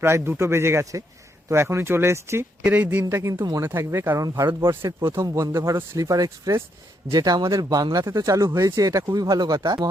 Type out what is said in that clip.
প্রায় 2টো বেজে গেছে, তো এখনই চলে এসেছি। এর এই দিনটা কিন্তু মনে থাকবে, কারণ ভারতবর্ষের প্রথম বন্দে ভারত স্লিপার এক্সপ্রেস, যেটা আমাদের বাংলাতে তো চালু হয়েছে, এটা খুবই ভালো কথা।